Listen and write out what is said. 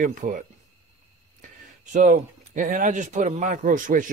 Input. So, and I just put a microswitch